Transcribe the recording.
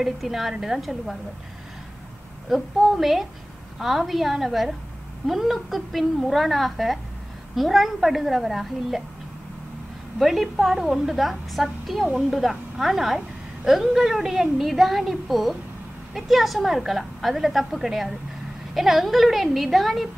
வெளிப்படுத்தினார் என்று தான் சொல்லுவார்கள். எப்பவுமே ஆவியானவர் முன்னுக்கு பின் முரணாக முரண்படுகிறவராக இல்லை. வெளிப்பாடு ஒன்றுதான், சத்தியம் ஒன்றுதான். ஆனால் எங்களுடைய நிதானிப்பு வித்தியாசமா இருக்கலாம், அதுல தப்பு கிடையாது. ஏன்னா எங்களுடைய நிதானிப்பு.